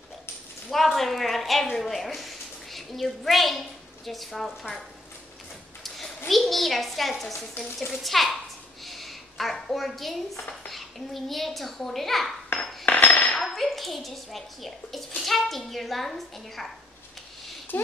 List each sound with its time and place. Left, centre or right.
0.7 s a woman's voice: centre
5.9 s a child's voice: centre
8.8 s a sound: centre
10.7 s a child's voice: centre
12.8 s a sound: left
13.4 s speech: centre